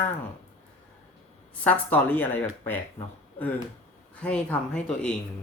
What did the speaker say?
าง story อะไรแปลกๆเนาะเออ ให้ทำให้ตัวเอง